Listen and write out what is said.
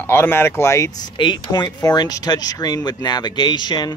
Automatic lights, 8.4-inch touchscreen with navigation.